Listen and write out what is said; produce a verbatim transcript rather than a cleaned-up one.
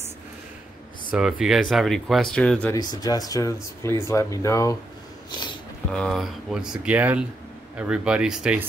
So if you guys have any questions, any suggestions, please let me know. Uh, once again, everybody stay